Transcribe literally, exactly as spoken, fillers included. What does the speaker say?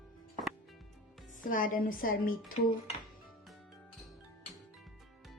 સ્વાદ અનુસાર મીઠું.